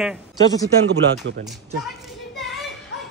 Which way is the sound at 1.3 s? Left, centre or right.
Right.